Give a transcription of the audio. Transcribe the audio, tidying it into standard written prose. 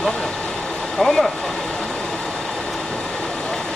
Tamam mı?